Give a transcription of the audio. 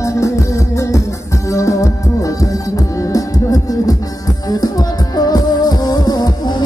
นี หลวงปู่เชิญ วัดโพ